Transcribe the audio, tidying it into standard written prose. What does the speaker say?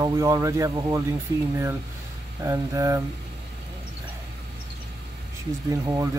We already have a holding female, and she's been holding.